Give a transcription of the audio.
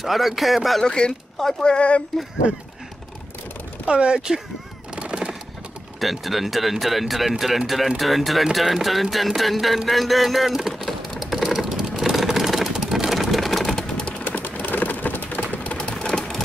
I don't care about looking. Hi, Brim. Hi, Mitch. Dun, dun, dun, dun, dun, dun, dun, dun, dun, dun, dun, dun, dun, dun, dun, dun, dun.